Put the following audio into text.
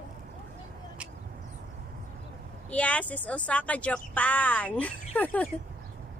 Yes, it's Osaka, Japan.